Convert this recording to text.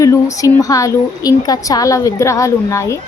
సింహాలు ఇంకా చాలా విగ్రహాలు ఉన్నాయి.